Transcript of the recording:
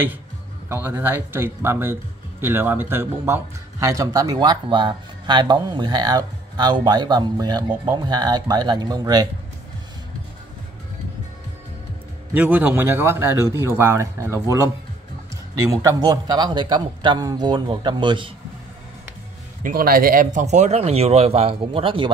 Các bạn có thể thấy Tri 30 L34 4 bóng 280W và hai bóng 12 AU7 và 11 bóng 12 A7 là những bóng rề. Như cuối thùng mà nha các bác, đây đường tín hiệu vào này, đây là volume điện 100V, các bác có thể cắm 100V và 110. Những con này thì em phân phối rất là nhiều rồi và cũng có rất nhiều.